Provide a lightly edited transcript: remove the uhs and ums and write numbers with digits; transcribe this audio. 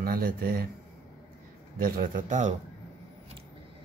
Del retratado.